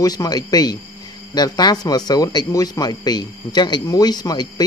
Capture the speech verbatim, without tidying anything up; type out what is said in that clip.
ស្មើ x ពីរ delta ស្មើសូន្យ x មួយស្មើ x ពីរអញ្ចឹង x មួយស្មើ x ពីរ។